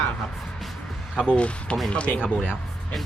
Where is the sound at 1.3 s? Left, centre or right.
Left.